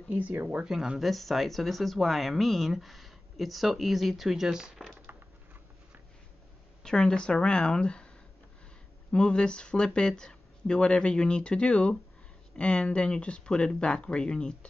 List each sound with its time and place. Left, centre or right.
0.1 s speech: right
0.7 s speech: centre
6.8 s speech: centre
9.1 s speech: centre